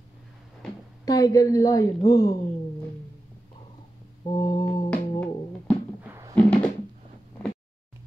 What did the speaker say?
Tiger and lion. Oh. Oh.